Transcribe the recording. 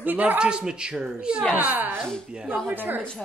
The love just matures. Yeah. Deep, yeah. Love matures.